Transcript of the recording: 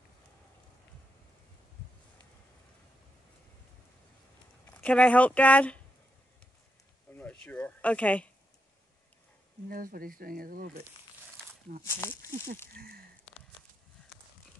Can I help, Dad? I'm not sure. Okay. He knows what he's doing is a little bit not safe.